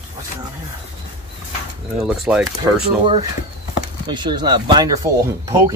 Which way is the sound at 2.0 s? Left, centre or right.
Centre.